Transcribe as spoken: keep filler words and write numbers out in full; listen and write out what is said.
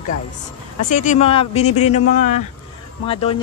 Guys. Kasi ito yung mga binibili ng mga mga donya.